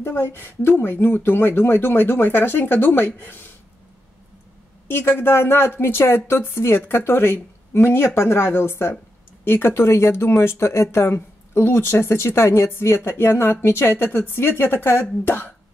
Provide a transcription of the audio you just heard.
Давай, думай, ну, думай, думай, думай, думай, хорошенько думай. И когда она отмечает тот цвет, который мне понравился, и который, я думаю, что это лучшее сочетание цвета, и она отмечает этот цвет, я такая: да!